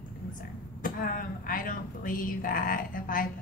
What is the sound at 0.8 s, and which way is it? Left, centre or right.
Speech, left.